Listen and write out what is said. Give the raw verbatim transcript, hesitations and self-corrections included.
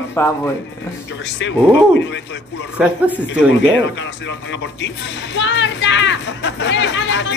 Probably. Yo qué sé, un Ooh, babuino de estos de culo rojo. Cephas is doing good. La cara se lanzan a por ti. ¡Gorda! ¡Deja de